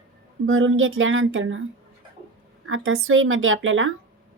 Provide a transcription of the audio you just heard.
भरून घेतल्यानंतरनं आता सुईमध्ये आपल्याला.